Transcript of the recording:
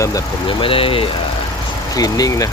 มแต่ผมยังไม่ได้ cleaning นะ